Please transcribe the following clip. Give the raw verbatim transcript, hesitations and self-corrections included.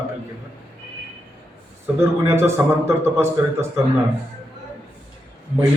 दाखल केला. सदर गुन्ह्याचा समांतर तपास करीत असताना महिला.